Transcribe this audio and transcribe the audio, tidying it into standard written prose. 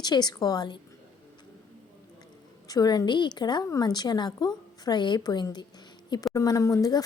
చేసుకోవాలి. చూడండి, ఇక్కడ మంచిగా నాకు ఫ్రై అయిపోయింది. ఇప్పుడు మనం ముందుగా